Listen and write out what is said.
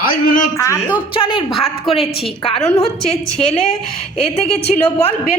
আজ মনে হচ্ছে আতপ চালের ভাত করেছি, কারণ হচ্ছে ছেলে এতে গেছিলো বল।